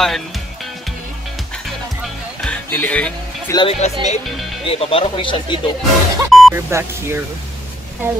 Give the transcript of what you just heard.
Dili oy. Sila may classmate. Di pabaro ko yung Shantido. We're back here.